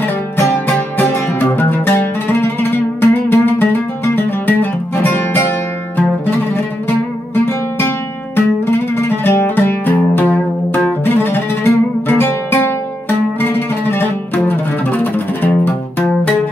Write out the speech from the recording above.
(no speech)